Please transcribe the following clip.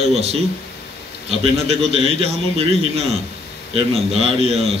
Guasu. Apenas tekotevẽi jaha mombyry hína Hernandarias.